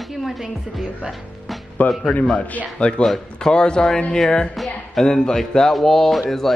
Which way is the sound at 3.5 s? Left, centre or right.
Left.